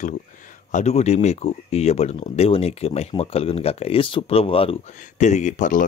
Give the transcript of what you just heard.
అడుగుడి మీకు ఇయ్యబడును. దేవునికి మహిమ కలుగును గాక. యేసు ప్రభువారు తిరిగి పరలోక.